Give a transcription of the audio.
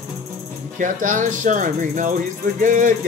He kept on assuring me, no, he's the good